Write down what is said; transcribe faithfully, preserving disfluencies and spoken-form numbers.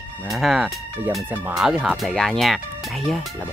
À, bây giờ mình sẽ mở cái hộp này ra nha. Đây á, là một.